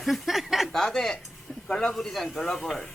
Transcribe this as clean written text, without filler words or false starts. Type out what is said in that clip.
나대 글로벌이잖아, 글로벌.